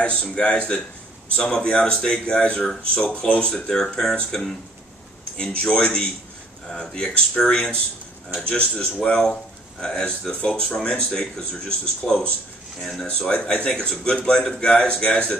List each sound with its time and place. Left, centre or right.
0.0 s a man's voice: left
13.3 s a man's voice: left